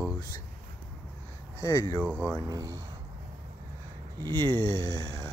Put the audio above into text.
Hello, honey. Yeah.